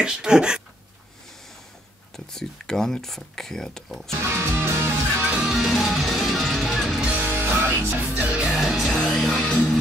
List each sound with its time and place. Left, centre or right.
0.0 s speech: centre
2.1 s speech: centre
4.3 s music: right
5.4 s music: centre
7.2 s music: right
8.1 s music: centre
8.5 s music: centre